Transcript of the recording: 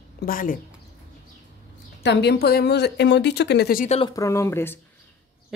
Vale. También hemos dicho que necesita los pronombres.